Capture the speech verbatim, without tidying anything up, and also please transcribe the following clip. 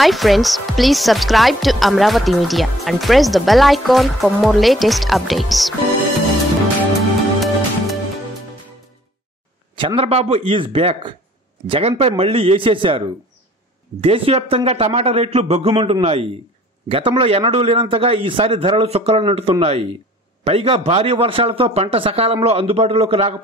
Hi friends, please subscribe to Amravati Media and press the bell icon for more latest updates. Chandrababu is back. జగన్పై మళ్లీ వేసేశారు. దేశవ్యాప్తంగా టమాటా రేట్లు భగ్గుమంటున్నాయి. గతంలో ఎన్నడూ లేనంతగా ఈసారి ధరలు చుక్కలు. పైగా భారీ వర్షాలతో పంట సకాలంలో అందుబాటులోకి రాక.